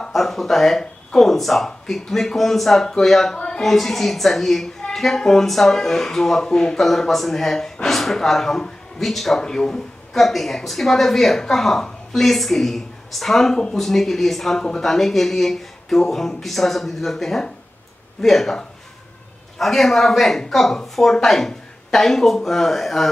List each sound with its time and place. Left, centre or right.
0.0 s speech: centre
3.3 s a sound: centre
3.6 s speech: centre
9.0 s speech: centre
19.6 s speech: centre